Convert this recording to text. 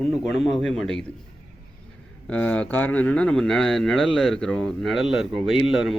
புண்ணு குணமாகவே மாட்டேங்குது. காரணம் என்னென்னா, நம்ம நிழலில் இருக்கிறோம், வெயிலில் நம்ம.